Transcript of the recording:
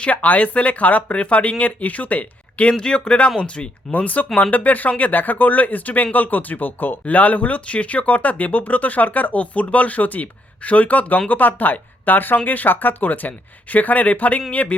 ISL এ খারাপ রেফারিংয়ের ইস্যুতে কেন্দ্রীয় ক্রীড়ামন্ত্রী মনসুখ মান্ডব্যের সঙ্গে দেখা করল ইস্টবেঙ্গল কর্তৃপক্ষ। লাল হলুদ শীর্ষকর্তা দেবব্রত সরকার ও ফুটবল সচিব সৈকত গঙ্গোপাধ্যায় তার সঙ্গে সাক্ষাৎ করেছেন। সেখানে রেফারিং নিয়ে।